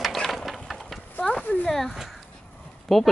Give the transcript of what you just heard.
Bobbelig.